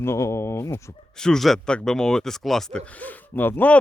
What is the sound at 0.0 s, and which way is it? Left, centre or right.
Speech, left.